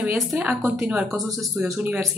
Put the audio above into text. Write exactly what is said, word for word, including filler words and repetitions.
Semestre a continuar con sus estudios universitarios.